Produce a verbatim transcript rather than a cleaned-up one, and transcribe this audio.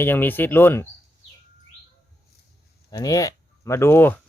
ยังมีสิทธิ์รุ่น อันนี้มาดู